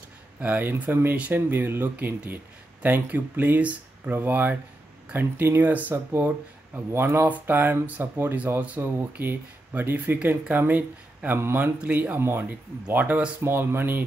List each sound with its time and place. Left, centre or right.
0.4 s speech: right
11.8 s speech: right
12.2 s speech: right
12.4 s speech: right
13.4 s speech: right